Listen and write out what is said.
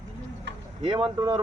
ఏమంటున్నారు?